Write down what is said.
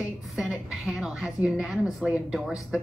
State Senate panel has unanimously endorsed the